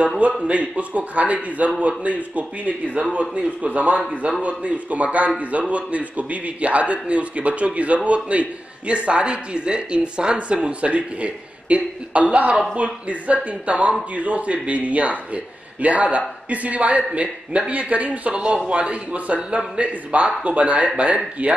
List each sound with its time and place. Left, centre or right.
0.4 s a man's voice: right